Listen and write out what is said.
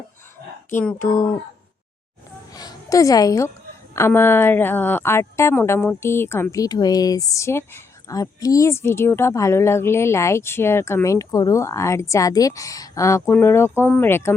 কিন্তু তো যাই হোক, আমার আর্টটা মোটামুটি কমপ্লিট হয়ে এসছে। আর প্লিজ ভিডিওটা ভালো লাগলে like, share, comment করো। আর যাদের কোনো রকম।